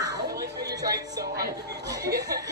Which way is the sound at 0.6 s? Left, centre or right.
Centre.